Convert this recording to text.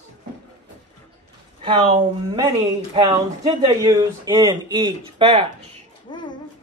How many pounds did they use in each batch?